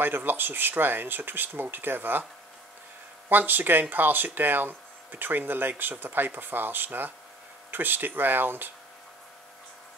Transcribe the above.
Made of lots of strands, so twist them all together. Once again, pass it down between the legs of the paper fastener, twist it round.